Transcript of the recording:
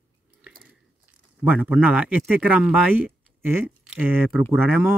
Bueno, pues nada, este crankbait procuraremos